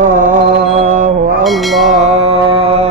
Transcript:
الله.